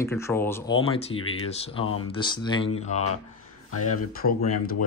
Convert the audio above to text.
Controls all my TVs. This thing, I have it programmed where